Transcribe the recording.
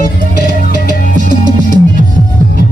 (no speech)